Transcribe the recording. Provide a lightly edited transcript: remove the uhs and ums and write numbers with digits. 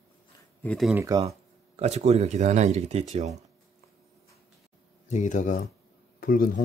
이게 땡기니까 까치꼬리가 기다나 이렇게 됐지요. 여기다가 붉은.